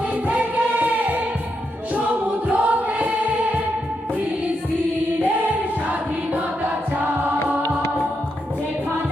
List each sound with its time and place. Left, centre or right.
0.3 s music: right
2.5 s choir: right